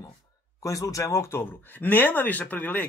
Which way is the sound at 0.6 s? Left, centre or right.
Left.